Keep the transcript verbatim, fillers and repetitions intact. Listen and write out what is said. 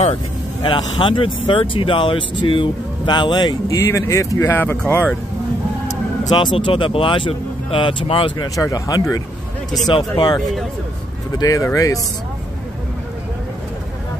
And a hundred thirty dollars to valet, even if you have a card. I was also told that Bellagio uh, tomorrow is gonna charge a hundred to self-park for the day of the race.